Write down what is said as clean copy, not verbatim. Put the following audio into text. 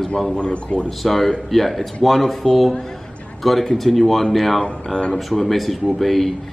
As well in one of the quarters. So yeah, it's 1 of 4. Got to continue on now, and I'm sure the message will be